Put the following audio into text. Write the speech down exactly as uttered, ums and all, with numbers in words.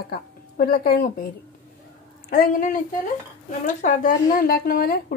ഉരുളക്കിഴങ്ങ് ഉപ്പേരി. അതെങ്ങനെയാണെന്ന് വെച്ചാൽ നമ്മൾ സാധാരണ ഉണ്ടാക്കുന്ന പോലെ.